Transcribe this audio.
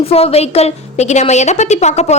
Info vehicle. இன்னைக்கு நம்ம எதை பற்றி பார்க்க போகிறோம்?